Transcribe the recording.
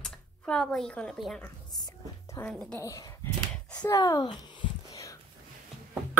Probably gonna be a nice time of day. So.